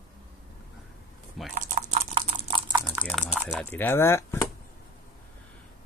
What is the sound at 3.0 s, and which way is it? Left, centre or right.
Typing, centre.